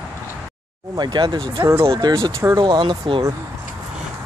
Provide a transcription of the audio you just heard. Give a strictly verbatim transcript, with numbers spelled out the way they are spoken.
Oh my god, there's a turtle. There's a turtle on the floor.